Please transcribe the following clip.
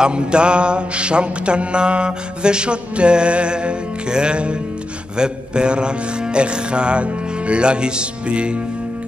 עמדה שם קטנה ושותקת, ופרח אחד לה הספיק.